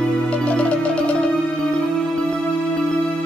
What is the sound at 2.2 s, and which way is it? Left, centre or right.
Music, left.